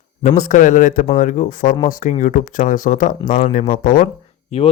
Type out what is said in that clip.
ನಮಸ್ಕಾರ ಎಲ್ಲ ರೈತ ಬಂಧುಗಳಿಗೂ ಫಾರ್ಮರ್ಸ್ ಕಿಂಗ್ ಯೂಟ್ಯೂಬ್ ಚಾನಲ್ಗೆ ಸ್ವಾಗತ. ನಾನು ನಿಮ್ಮ ಪವನ್. ಇವತ್ತು.